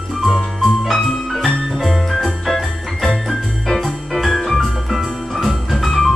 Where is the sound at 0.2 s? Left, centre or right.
Centre.